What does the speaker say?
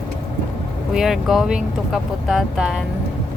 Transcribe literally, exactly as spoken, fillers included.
We are going to Kaputatan.